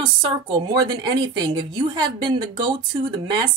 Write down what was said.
Circle more than anything. If you have been the go-to, the master